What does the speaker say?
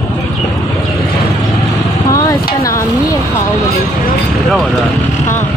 हाँ, इसका नाम ही है खाओ गली। लिखा हुआ था। हाँ।